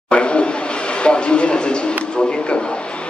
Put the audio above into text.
维护，让今天的自己比昨天更好。